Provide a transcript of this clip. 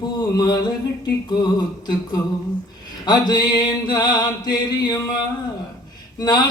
பூ மாலை கட்டி கோத்துக்கோ, அது ஏன் தான் தெரியுமா? நான்.